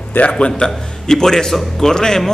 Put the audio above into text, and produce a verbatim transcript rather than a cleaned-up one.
¿Te das cuenta? Y por eso corremos.